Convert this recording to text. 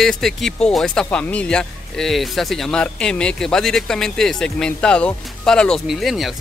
Este equipo o esta familia se hace llamar M, que va directamente segmentado para los millennials.